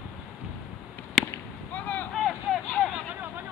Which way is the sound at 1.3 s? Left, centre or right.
Left.